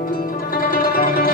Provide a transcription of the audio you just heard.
(no speech)